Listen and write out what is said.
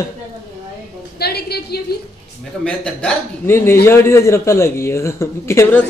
तड़े किया फिर? मैं कहा, मैं तो डर गई। नहीं, नहीं, ये जरा पहला किया। कैमरा।